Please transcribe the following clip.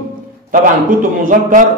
طبعا كتب مذكر.